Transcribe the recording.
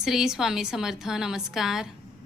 श्री स्वामी समर्थ. नमस्कार.